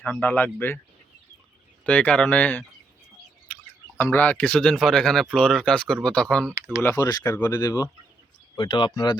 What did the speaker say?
ঠান্ডা লাগবে। তো এই কারণে আমরা কিছুদিন পর এখানে ফ্লোরের কাজ করব, তখন এগুলা পরিষ্কার করে দেব, ওইটাও আপনারা।